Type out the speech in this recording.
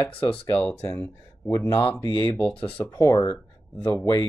Exoskeleton would not be able to support the weight.